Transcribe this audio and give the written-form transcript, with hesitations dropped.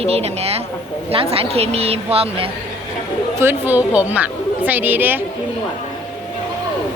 ดีๆนะแม่ล้างสารเคมีพร้อมแม่ ฟื้นฟูผมอ่ะ ใส่ดีเด้ ที่นวดนะ